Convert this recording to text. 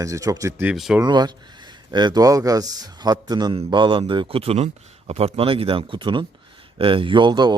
Bence çok ciddi bir sorunu var. Doğalgaz hattının bağlandığı kutunun, apartmana giden kutunun yolda.